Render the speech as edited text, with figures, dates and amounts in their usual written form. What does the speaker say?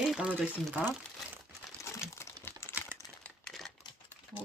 나눠져 있습니다.